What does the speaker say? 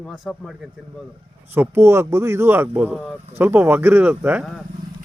ಮಸಪ್ ಮಾಡ್ಕೊಂಡು ತಿನ್ಬೋದು. ಸೊಪ್ಪು ಆಗ್ಬೋದು, ಇದು ಆಗ್ಬೋದು. ಸ್ವಲ್ಪ ಒಗ್ರಿರುತ್ತೆ.